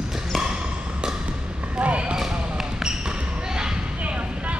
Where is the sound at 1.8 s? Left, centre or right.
Right.